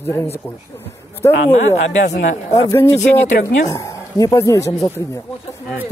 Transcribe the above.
Федеральный закон. Второе. Она обязана в течение 3 дней? Не позднее, чем за 3 дня.